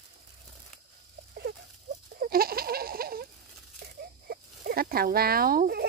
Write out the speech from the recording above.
Cắt thẳng vào.